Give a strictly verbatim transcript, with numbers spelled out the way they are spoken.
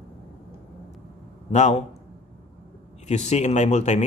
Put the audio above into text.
Now, if you see in my multimeter,